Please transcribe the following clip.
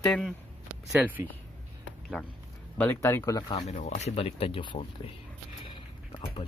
10 selfie lang. Baliktarin ko lang camera ko kasi baliktad yung phone ko eh. Nakabalik.